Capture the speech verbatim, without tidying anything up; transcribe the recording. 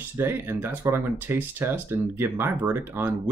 Today, and that's what I'm gonna taste test and give my verdict on.